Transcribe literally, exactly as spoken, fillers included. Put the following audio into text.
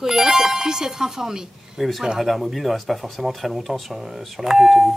Coyote puissent être informés. Voilà. Oui, parce qu'un radar mobile ne reste pas forcément très longtemps sur, sur la route. Au bout.